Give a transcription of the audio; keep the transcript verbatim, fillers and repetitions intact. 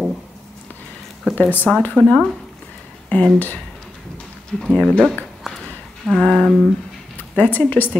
Put that aside for now, and let me have a look. Um, that's interesting.